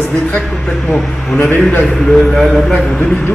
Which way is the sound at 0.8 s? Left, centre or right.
Centre.